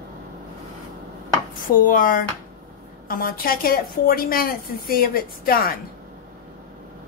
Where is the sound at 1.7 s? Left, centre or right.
Left.